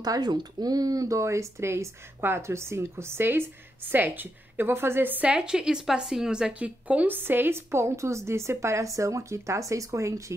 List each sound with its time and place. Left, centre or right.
0.0 s a woman's voice: right
5.2 s a woman's voice: centre
6.6 s a woman's voice: right
7.2 s a woman's voice: right